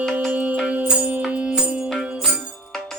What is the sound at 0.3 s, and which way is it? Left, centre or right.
Music, right.